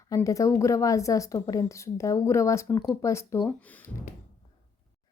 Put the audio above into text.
आणि त्याचा उग्रवास असतोपर्यंतसुद्धा उग्रवास पण खूप असतो.